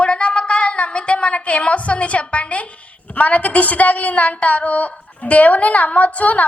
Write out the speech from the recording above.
మూఢనమ్మకాలను నమ్మితే మనకేమొస్తుంది చెప్పండి? మనకి దిష్టి తగిలింది అంటారు. దేవుణ్ణి నమ్మొచ్చు.